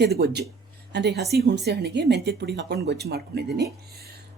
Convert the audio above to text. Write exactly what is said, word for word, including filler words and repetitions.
ಗೊಜ್ಜು ಅಂದರೆ ಹಸಿ ಹುಣಸೆ ಹಣ್ಣಿಗೆ ಮೆಂತ್ಯದ ಪುಡಿ ಹಾಕೊಂಡು ಗೊಜ್ಜು ಮಾಡ್ಕೊಂಡಿದ್ದೀನಿ.